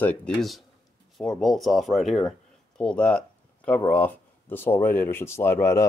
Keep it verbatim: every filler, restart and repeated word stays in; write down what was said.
Take these four bolts off right here, pull that cover off, this whole radiator should slide right up.